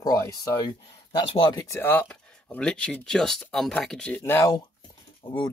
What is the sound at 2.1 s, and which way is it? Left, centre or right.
Speech, centre.